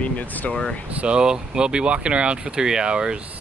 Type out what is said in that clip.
Convenience store. So we'll be walking around for 3 hours.